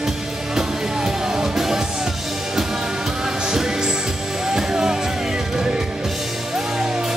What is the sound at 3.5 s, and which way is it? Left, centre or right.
Music, centre.